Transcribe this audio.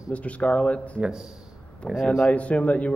Mr. Scarlett. Yes. Yes, and yes. I assume that you